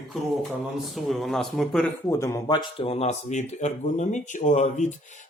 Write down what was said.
Крок анонсую у нас. Ми переходимо, бачите, у нас від.